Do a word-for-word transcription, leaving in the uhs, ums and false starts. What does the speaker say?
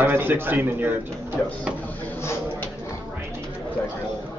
I'm at sixteen and you're at ten. Yes. It's accurate.